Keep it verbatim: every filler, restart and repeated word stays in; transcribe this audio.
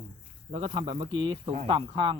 แล้วก็ทำแบบเมื่อกี้สูงต่ำข้าง